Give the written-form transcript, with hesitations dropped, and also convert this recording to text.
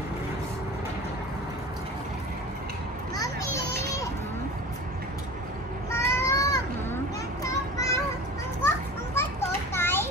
Mommy. Mom. Không có tổ.